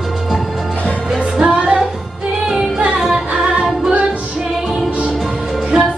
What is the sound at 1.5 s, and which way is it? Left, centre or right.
Music, right.